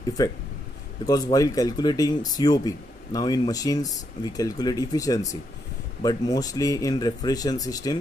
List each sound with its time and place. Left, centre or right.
0.2 s speech: centre